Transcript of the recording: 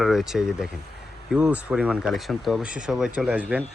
রয়েছে, এই যে দেখেন হিউজ পরিমাণ কালেকশন। তো অবশ্যই সবাই চলে আসবেন।